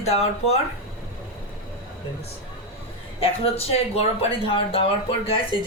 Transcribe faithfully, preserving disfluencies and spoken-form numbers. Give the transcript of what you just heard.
দেওয়ার পর এখন হচ্ছে গরম পানি দেওয়ার দেওয়ার পর গাইস, এই।